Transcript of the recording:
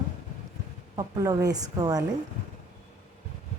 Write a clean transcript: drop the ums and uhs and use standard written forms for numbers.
పప్పులో వేసుకోవాలి.